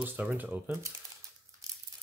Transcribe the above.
Stubborn to open.